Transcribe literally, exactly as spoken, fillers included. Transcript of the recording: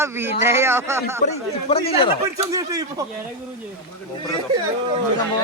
വിനയോ. ഇപ്പുറം.